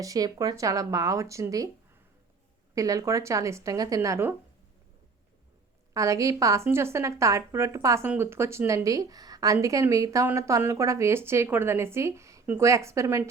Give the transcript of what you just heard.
Shape కూడా చాలా బాగా వచ్చింది. పిల్లలు కూడా చాలా ఇష్టంగా తిన్నారు. అలాగే ఈ పాసం చూస్తే నాకు తాటిపొట్టు పాసం గుర్తుకొచ్చిందండి. అందుకని మిగతా ఉన్న తొనలు కూడా వేస్ట్ చేయకూడదు అనేసి ఇంకో ఎక్స్పెరిమెంట్.